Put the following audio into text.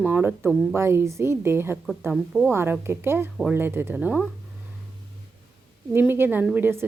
ಮಾಡೋದು ತುಂಬ ಈಸಿ, ದೇಹಕ್ಕೂ ತಂಪು, ಆರೋಗ್ಯಕ್ಕೆ ಒಳ್ಳೆಯದು ಇದನ್ನು. ನಿಮಗೆ ನನ್ನ ವಿಡಿಯೋಸ್.